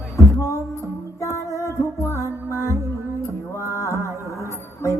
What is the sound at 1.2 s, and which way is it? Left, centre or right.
Music, left.